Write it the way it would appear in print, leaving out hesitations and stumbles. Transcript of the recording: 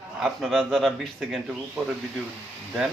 আপনারা যারা 20 সেকেন্ডের উপরে ভিডিও দেন।